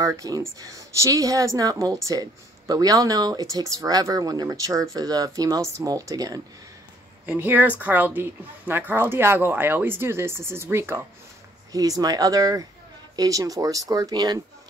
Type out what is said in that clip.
Markings. She has not molted, but we all know it takes forever when they're matured for the females to molt again. And here's not Carl Diago. I always do this. This is Rico. He's my other Asian forest scorpion.